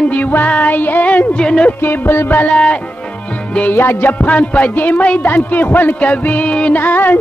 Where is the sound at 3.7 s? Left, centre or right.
Left.